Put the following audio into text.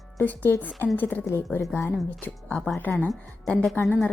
To States എന്ന ചിത്രത്തിലെ ഒരു ഗാനം വെച്ചു. ആ പാട്ടാണ് തന്റെ കണ്ണ്.